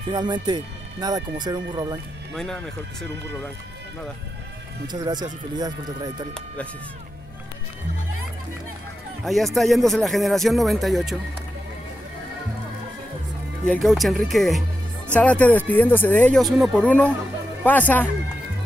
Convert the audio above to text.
Finalmente, nada como ser un burro blanco. No hay nada mejor que ser un burro blanco, nada. Muchas gracias y felicidades por tu trayectoria. Gracias. Allá está yéndose la generación 98. Y el coach Enrique Zárate despidiéndose de ellos uno por uno. Pasa.